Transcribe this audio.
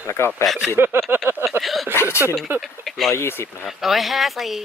แล้วก็8ชิ้น8ชิ้น120นะครับ 150